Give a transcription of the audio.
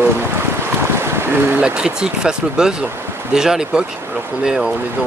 la critique fasse le buzz déjà à l'époque, alors qu'on est dans